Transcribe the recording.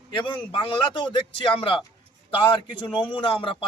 এবং বাংলাতেও দেখছি আমরা তার কিছু নমুনা আমরা।